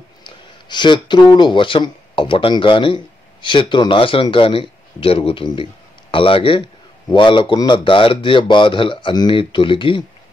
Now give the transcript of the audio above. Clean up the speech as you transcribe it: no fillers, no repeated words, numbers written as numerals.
శత్రువులు వశం అవ్వటం కానీ శత్రునాశనం కానీ జరుగుతుంది. అలాగే వాళ్ళకున్న దారిద్ర్య బాధలు అన్నీ తొలగి.